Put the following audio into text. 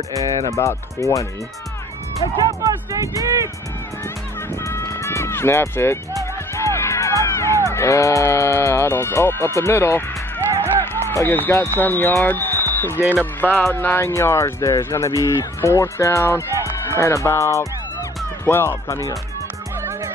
And about 20. Hey, Tampa, stay deep. Snaps it. I don't. Oh, up the middle. Like it's got some yards. He gained about 9 yards there. It's going to be fourth down and about 12 coming up.